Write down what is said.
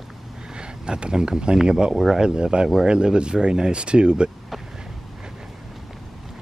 Not that I'm complaining about where I live. Where I live is very nice too, but.